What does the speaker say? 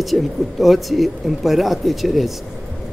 Zicem cu toții, Împărate Ceresc.